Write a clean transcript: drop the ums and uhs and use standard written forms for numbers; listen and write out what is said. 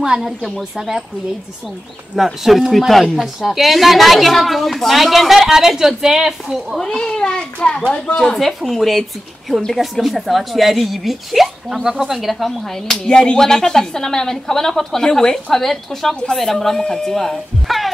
Umwana harya mwosanga yakuye izisumba. Na chéri, twitahire. Genda nagenda abe Joseph. Uribaza. Joseph Murezi, hewe mbega siga musaza wacu yariye ibiki? Ako gakobwa ngira kamuhaye n'imiti. Yari ibiki? Ubona ko adafise n'amayama, ntikabona ko twona Hewe. Twoshobora kukabera muramukazi wawe.